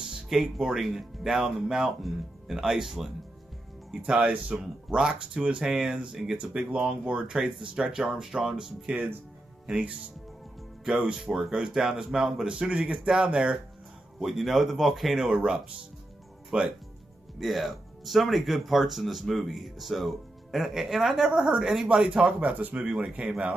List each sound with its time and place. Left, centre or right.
0.3 s speech: centre
4.2 s speech: right; by 6.3 s centre
6.3 s speech: right
7.3 s speech: centre
11.0 s speech: centre
12.9 s speech: centre
14.2 s speech: centre
16.5 s speech: centre
17.4 s speech: centre
22.4 s speech: right
22.8 s speech: centre